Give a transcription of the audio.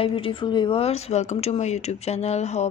Hi beautiful viewers, welcome to my YouTube channel. Hope